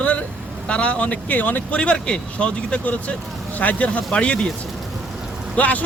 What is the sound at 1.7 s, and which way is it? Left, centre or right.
Speech, left.